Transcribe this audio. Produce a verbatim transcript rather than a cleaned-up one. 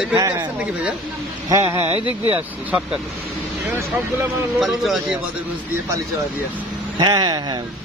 হ্যাঁ নাকি ভাইয়া? হ্যাঁ হ্যাঁ, এই দিক দিয়ে আসছি শর্টকাটে। পালিচড়া দিয়ে, বদরগঞ্জ দিয়ে, পালিচড়া দিয়ে। হ্যাঁ হ্যাঁ হ্যাঁ।